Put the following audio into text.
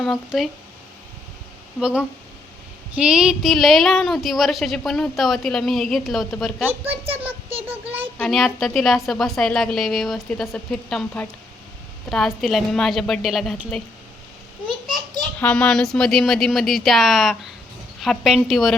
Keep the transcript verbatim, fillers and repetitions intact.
चमकतोय बघू. ही ती लय लहान होती, वर्षाची पण होता तेव्हा तिला मी हे घेतलं होतं बरं का. ही पण चमकते बघ light. आणि आत्ता तिला असं बसायला लागलंय व्यवस्थित, असं फिट्टमफाट. तर आज तिला मी माझ्या बड्डेला घातलंय. मी तर केक हा माणूस मधी मधी मधी त्या हा पॅन्टीवर.